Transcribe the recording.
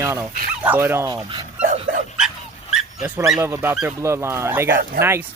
But that's what I love about their bloodline. They got nice